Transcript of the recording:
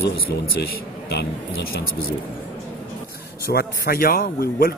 Es lohnt sich, dann unseren Stand zu besuchen. So at FIYAH, we welcome.